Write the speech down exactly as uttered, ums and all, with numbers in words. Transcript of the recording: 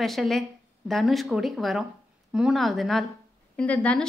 ஸ்பெஷலே. தனுஷ்கோடிக்கு வரோம் மூணாவது நாள். இந்த தனுஷ்.